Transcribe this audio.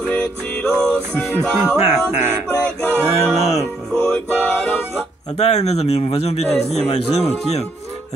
Retirou-se da onde pregava. É louco. Foi para os Boa tarde, meus amigos. Vou fazer um videozinho, mais um aqui, ó.